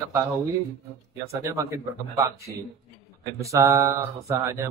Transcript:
Ketahui biasanya makin berkembang sih, makin besar usahanya.